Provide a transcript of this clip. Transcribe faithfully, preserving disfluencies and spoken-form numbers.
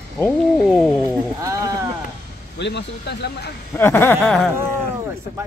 Oh. Ah. Boleh masuk hutan selamat lah. Oh, sebab.